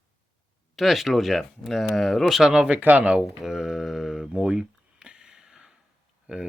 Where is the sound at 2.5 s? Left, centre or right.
Right.